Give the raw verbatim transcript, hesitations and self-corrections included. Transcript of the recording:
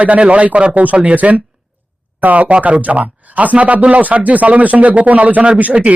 ময়দানে লড়াই করার কৌশল নিয়েছেন ওয়াকারুজ্জামান। হাসনাত আব্দুল্লাহ সার্জিস আলমের সঙ্গে গোপন আলোচনার বিষয়টি।